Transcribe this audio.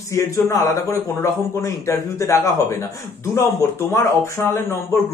C এর জন্য আলাদা করে কোনো রকম কোনো ইন্টারভিউতে ডাকা হবে না। 2 নম্বর, তোমার অপশনালের নম্বর।